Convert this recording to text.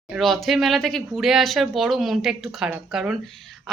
রথের মেলা থেকে ঘুরে আসার পরও মনটা একটু খারাপ, কারণ।